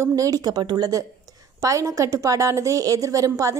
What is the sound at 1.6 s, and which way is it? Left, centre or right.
A woman's voice, right.